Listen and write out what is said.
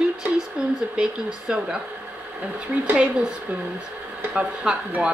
2 teaspoons of baking soda and 3 tablespoons of hot water.